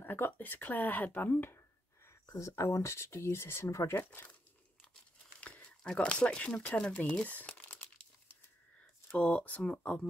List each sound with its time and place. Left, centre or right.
0.0 s speech: left
2.2 s speech: left
5.4 s a sound: left
6.5 s speech: left
9.1 s speech: left